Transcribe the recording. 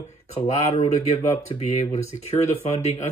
collateral to give up to be able to secure the funding.